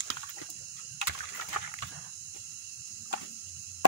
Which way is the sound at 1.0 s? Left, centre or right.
Left.